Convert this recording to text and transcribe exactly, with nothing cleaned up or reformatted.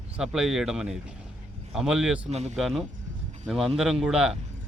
Supply చేయడం అనేది అమలు చేస్తున్నందుకు గాను మేమందరం కూడా.